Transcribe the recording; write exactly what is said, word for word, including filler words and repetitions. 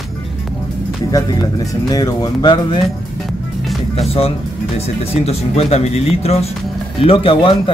Fíjate que las tenés en negro o en verde. Estas son de setecientos cincuenta mililitros. Lo que aguanta.